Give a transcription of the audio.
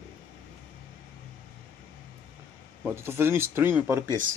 Bom, eu estou fazendo streaming para o PC.